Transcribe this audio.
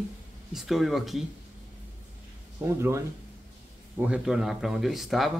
Estou eu aqui com o drone. Vou retornar para onde eu estava.